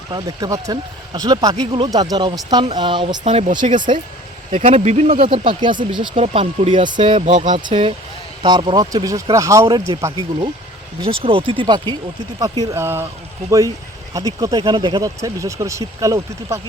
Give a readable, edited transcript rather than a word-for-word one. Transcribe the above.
আপনারা দেখতে পাচ্ছেন আসলে পাখিগুলো যার যার অবস্থানে বসে গেছে। এখানে বিভিন্ন জাতের পাখি আছে, বিশেষ করে পানকুড়ি আছে, বক আছে, তারপর হচ্ছে বিশেষ করে হাওরের যে পাখিগুলো, বিশেষ করে অতিথি পাখি, অতিথি পাখির খুবই আধিক্যতা এখানে দেখা যাচ্ছে। বিশেষ করে শীতকালে অতিথি পাখি।